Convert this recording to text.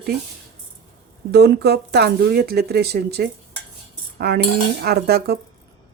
2 cup तांदूळ घेतलेत रेशनचे आणि अर्धा कप.